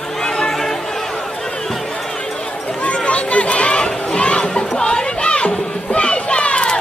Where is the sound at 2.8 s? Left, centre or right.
Left.